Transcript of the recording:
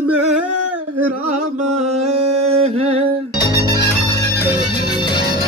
में राम आए हैं।